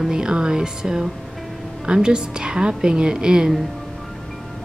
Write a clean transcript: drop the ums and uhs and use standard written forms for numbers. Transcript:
The eye, so I'm just tapping it in.